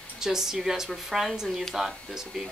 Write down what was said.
Just you guys were friends and you thought this would be